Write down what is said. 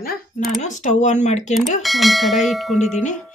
ನಾನು stove on ಮಾಡ್ಕೊಂಡು ಒಂದು ಕಡಾಯಿ ಇಟ್ಕೊಂಡಿದ್ದೀನಿ.